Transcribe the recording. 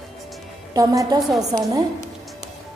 Tomato സോസാണ്.